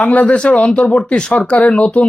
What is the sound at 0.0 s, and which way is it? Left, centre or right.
Speech, left.